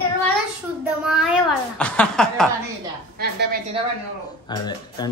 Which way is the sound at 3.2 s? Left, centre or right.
Right.